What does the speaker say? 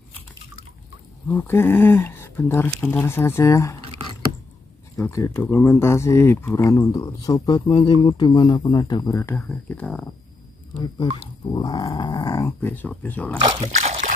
Oke, sebentar-sebentar saja ya, sebagai dokumentasi hiburan untuk sobat mancingku dimanapun ada berada. Kita pulang besok-besok lagi.